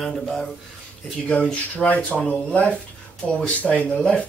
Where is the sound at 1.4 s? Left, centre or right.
Left.